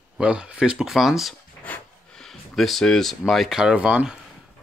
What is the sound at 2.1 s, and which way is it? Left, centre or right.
Speech, centre.